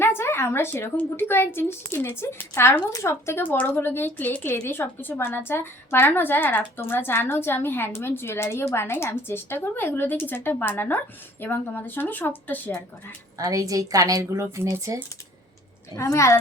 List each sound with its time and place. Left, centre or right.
0.0 s a sound: left
0.9 s a woman's voice: left
4.6 s a woman's voice: left
13.4 s speech: right
16.0 s speech: left